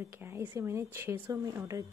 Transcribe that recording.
किया है। इसे मैंने 600 में ऑर्डर।